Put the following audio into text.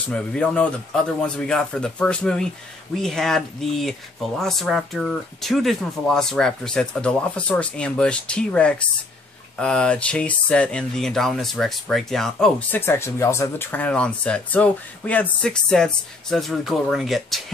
Movie. If you don't know the other ones we got for the first movie, we had the Velociraptor, two different Velociraptor sets, a Dilophosaurus Ambush, T-Rex, Chase set, and the Indominus Rex Breakdown. Oh, six actually. We also have the Pteranodon set. So we had six sets, so that's really cool. We're going to get